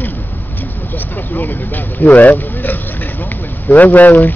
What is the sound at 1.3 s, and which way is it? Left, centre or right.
Speech, left.